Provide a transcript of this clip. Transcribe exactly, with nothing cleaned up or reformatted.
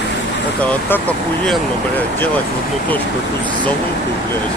Это так охуенно, блядь, делать в одну точку якусь залупу, блядь.